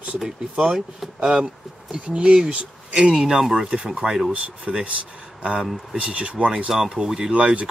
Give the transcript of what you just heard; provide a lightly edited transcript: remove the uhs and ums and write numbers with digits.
Absolutely fine. You can use any number of different cradles for this. This is just one example. We do loads of